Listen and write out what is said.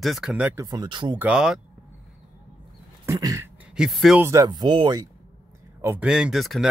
Disconnected from the true God, he fills that void of being disconnected.